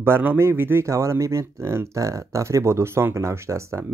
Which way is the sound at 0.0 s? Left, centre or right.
Right.